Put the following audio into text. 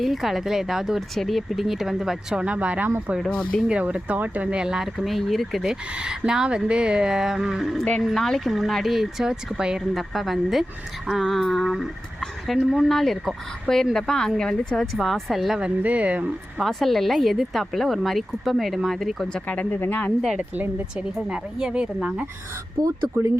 வெயில் காலத்தில் ஏதாவது ஒரு செடியை பிடுங்கிட்டு வந்து வச்சோன்னா வராமல் போயிடும் அப்படிங்கிற ஒரு தாட் வந்து எல்லாருக்குமே இருக்குது. நான் வந்து 2 நாளைக்கு முன்னாடி சர்ச்சுக்கு போயிருந்தப்ப வந்து 2-3 நாள் இருக்கும் போயிருந்தப்ப அங்கே வந்து சர்ச் வாசலில் வந்து, வாசல்ல இல்லை எதிர்த்தாப்பில் ஒரு மாதிரி குப்பைமேடு மாதிரி கொஞ்சம் கடந்ததுங்க. அந்த இடத்துல இந்த செடிகள் நிறையவே இருந்தாங்க, பூத்து குலுங்கி.